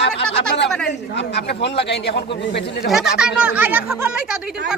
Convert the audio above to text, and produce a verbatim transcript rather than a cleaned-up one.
আপনারা আপনি ফোন লাগাইন এখন পেছনে। আয়া খবর লইতা দুই দিন।